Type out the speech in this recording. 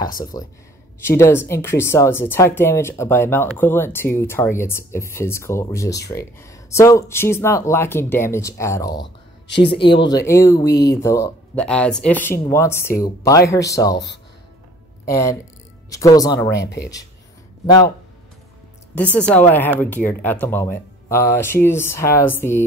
Passively. She does increase Sally's attack damage by amount equivalent to target's physical resist rate. So she's not lacking damage at all. She's able to AoE the ads if she wants to by herself, and she goes on a rampage. Now, this is how I have her geared at the moment. She has the